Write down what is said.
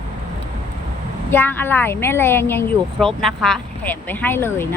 ยางอะไหล่แม่แรงยังอยู่ครบนะคะ แถมไปให้เลยนะ